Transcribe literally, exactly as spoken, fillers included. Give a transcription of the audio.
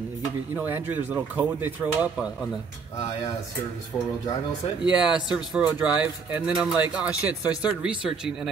They give you, you know, Andrew, there's a little code they throw up uh, on the. Uh, yeah, service four-wheel drive, I'll say. Yeah, service four-wheel drive. And then I'm like, oh shit. So I started researching and I.